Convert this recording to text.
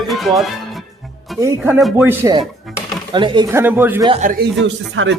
বিপদ, এইখানে বসে, মানে এইখানে বসবে, আর এই যে হচ্ছে স্যারের।